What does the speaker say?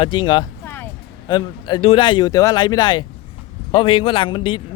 เอาจริงเหรอ ใช่ เออดูได้อยู่แต่ว่าไลฟ์ไม่ได้ เพราะเพลงฝรั่งมันดี